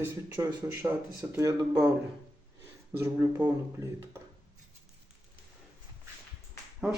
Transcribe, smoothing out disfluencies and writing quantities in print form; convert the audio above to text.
Десь від чогось лишатися, то я добавлю. Зроблю повну плітку.